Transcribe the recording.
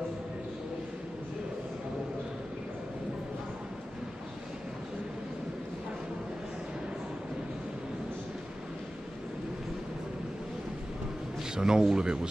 So not all of it was